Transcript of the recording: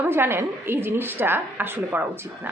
তবে জানেন, এই জিনিসটা আসলে করা উচিত না।